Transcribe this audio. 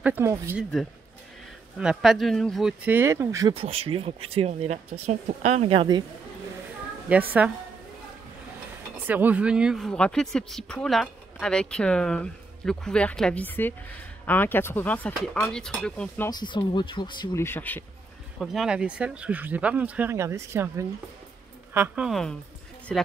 Complètement vide. On n'a pas de nouveauté, donc je vais poursuivre. Écoutez, on est là de toute façon pour... Ah, regardez, il y a ça. C'est revenu, vous vous rappelez de ces petits pots là, avec le couvercle à visser à 1,80, ça fait 1 litre de contenance. Ils sont de retour si vous les cherchez. Je reviens à la vaisselle parce que je vous ai pas montré, regardez ce qui est revenu. Ah, ah. C'est la